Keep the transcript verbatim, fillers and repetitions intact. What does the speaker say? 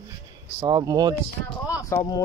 सब मौज सब मौज।